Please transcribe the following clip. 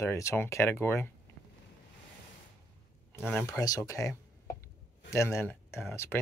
Its own category, and then press OK. And then